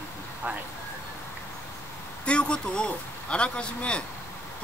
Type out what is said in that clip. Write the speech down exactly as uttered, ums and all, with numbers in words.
はい。っていうことをあらかじめ。